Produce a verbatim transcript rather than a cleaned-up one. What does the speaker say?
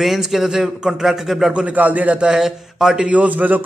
Veins के अंदर से कॉन्ट्रैक्ट करके ब्लड को निकाल दिया जाता है। आर्टेरियोल्स।